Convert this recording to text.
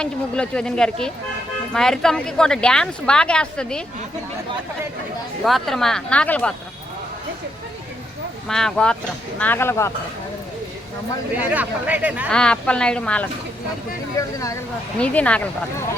మంచి ముగ్గులు వచ్చి వదిన గారికి. మా హరితమ్మకి కూడా డ్యాన్స్ బాగా వేస్తుంది. గోత్రమా? నాగల గోత్రం. మా గోత్రం నాగల గోత్రం. అప్పలనాయుడు మాలతి. మీది నాగల గోత్రం.